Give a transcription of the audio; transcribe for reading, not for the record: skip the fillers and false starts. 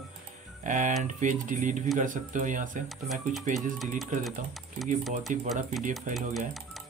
And page delete भी कर सकते हो यहाँ से। तो मैं कुछ पेजेस डिलीट कर देता हूँ क्योंकि बहुत ही बड़ा PDF file हो गया है।